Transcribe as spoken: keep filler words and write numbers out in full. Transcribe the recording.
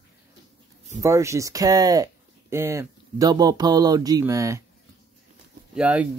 Versus Cat and Double Polo G, man. Y'all.